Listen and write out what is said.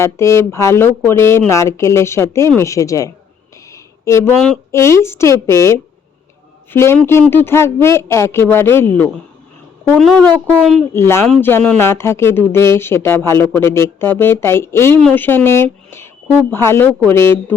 যাতে ভালো করে নারকেলের সাথে মিশে যায়। এবং এই স্টেপে ফ্লেম কিন্তু থাকবে একেবারে লো, কোনো রকম লাম্প যেন না থাকে দুধে, সেটা ভালো করে দেখতে হবে। তাই এই মোশনে খুব ভালো করে।